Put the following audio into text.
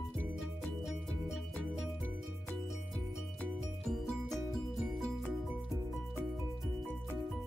(no speech)